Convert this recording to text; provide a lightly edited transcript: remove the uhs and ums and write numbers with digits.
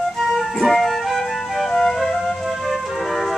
(no speech)